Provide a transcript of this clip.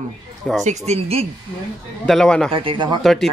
16 gig. Dalawa na. 30.